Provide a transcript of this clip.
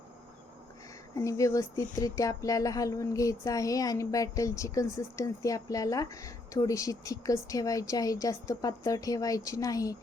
आणि व्यवस्थितरित्या आपल्याला हलवून घ्यायचं आहे. आणि बॅटरची कन्सिस्टन्सी आपल्याला थोडीशी थिकच ठेवायची आहे, जास्त पातळ ठेवायची नाही.